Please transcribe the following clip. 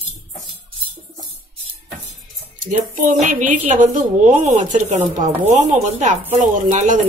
எப்பவுமே வீட்டில் வந்து ஓமம் வச்சிருக்கணும்ப்பா. ஓமம் வந்து அவ்வளோ ஒரு நல்லது.